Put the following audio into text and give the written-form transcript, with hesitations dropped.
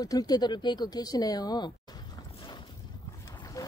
들깨들을 베고 계시네요.